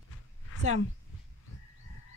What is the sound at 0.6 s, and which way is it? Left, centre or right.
Speech, centre.